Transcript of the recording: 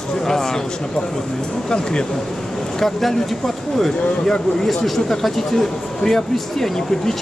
Разделочно-походные, ну конкретно. Когда люди подходят, я говорю, если что-то хотите приобрести, а не подлечить.